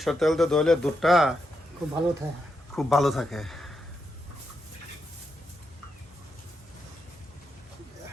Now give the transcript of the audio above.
তেল দিয়ে ধুলে দুধটা খুব ভালো থাকে। খুব ভালো থাকে।